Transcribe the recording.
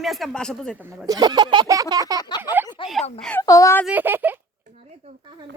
আমি আজকে বাসা তো যেতাম না বাজে। ও বাজে।